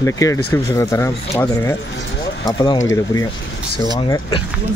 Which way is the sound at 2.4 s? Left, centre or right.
Centre.